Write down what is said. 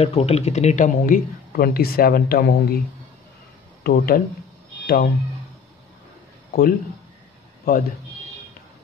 Total कितनी term होंगी? 27 term होंगी। टोटल टर्म, कुल पद।